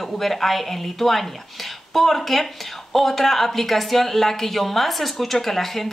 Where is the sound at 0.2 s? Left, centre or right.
Centre.